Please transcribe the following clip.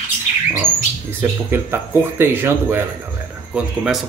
Ó, isso é porque ele tá cortejando ela, galera. Quando começa